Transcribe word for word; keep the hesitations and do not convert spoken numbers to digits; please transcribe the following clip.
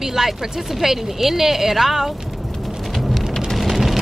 Be like participating in that at all.